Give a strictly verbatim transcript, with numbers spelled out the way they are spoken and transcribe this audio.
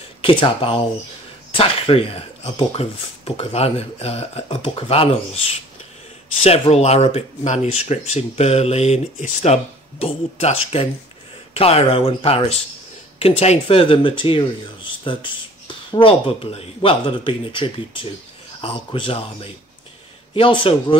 Kitab al-Tahrir, a book of book of uh, a book of annals. Several Arabic manuscripts in Berlin, Istanbul, Tashkent, Cairo and Paris contain further materials that probably, well, that have been attributed to Al-Khwarizmi. He also